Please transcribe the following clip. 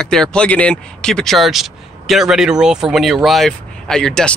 There, plug it in, keep it charged, get it ready to roll for when you arrive at your destination.